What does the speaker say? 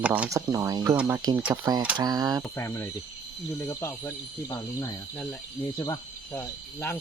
ร้อนสักหน่อย เพื่อมากินกาแฟครับ กาแฟมาเลยดิ อยู่ในกระเป๋าเพื่อน ที่ป่าลุงไหนอ่ะ นั่นแหละ นี่ใช่ปะ ใช่ล้าง